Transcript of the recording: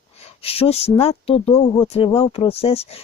Щось надто довго тривав процес.